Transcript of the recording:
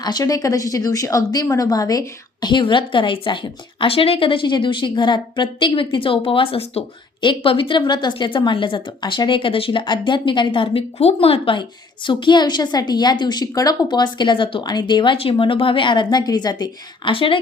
आषाढ एकादशीच्या दिवशी अगदी मनोभावे हे व्रत करायचं आहे. आषाढ एकादशीच्या दिवशी घरात प्रत्येक व्यक्तीचा उपवास असतो. एक पवित्र व्रत असल्याचं मानलं जातं. आषाढी एकादशीला आध्यात्मिक आणि धार्मिक खूप महत्त्व आहे. सुखी आयुष्यासाठी या दिवशी कडक उपवास केला जातो आणि देवाची मनोभावे आराधना केली जाते. आषाढ.